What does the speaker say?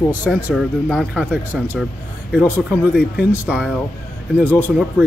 Sensor, the non-contact sensor. It also comes with a pin style, and there's also an upgrade.